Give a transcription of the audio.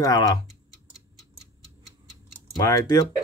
Nào nào. Bài tiếp.